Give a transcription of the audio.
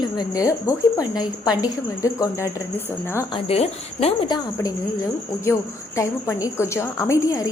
வந்து போகி பண்டிகை வந்து கொண்டாடுறேன்னு சொன்னால் அது நாம தான் அப்படின்னு. ஐயோ தயவு பண்ணி கொஞ்சம் அமைதியாக.